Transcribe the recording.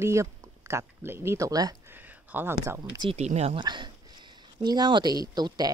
呢一隔離呢度呢，可能就唔知點樣啦。依家我哋到頂。